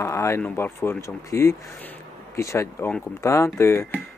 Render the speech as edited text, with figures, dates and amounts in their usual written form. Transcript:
Ai number phone jong phi ki shait ong kumta. Te.